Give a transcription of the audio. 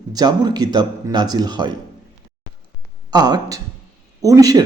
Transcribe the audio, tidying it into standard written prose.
জাবুর কিতাব নাজিল হয়। 8. 19-এর।